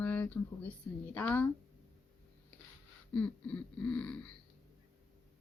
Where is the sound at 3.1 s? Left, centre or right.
Centre.